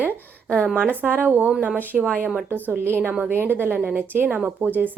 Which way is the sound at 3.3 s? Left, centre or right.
Right.